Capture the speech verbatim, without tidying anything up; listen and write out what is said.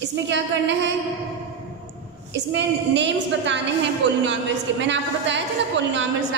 इसमें क्या करना है, इसमें नेम्स बताने हैं पॉलिनॉमियल्स के। मैंने आपको बताया था ना पॉलिनॉमियल्स।